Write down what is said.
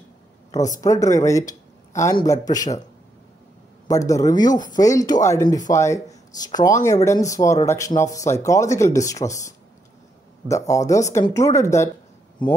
respiratory rate, and blood pressure. But the review failed to identify strong evidence for reduction of psychological distress. The authors concluded that